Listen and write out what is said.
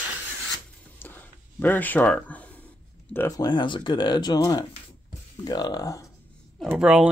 Very sharp. Definitely has a good edge on it. Got a overall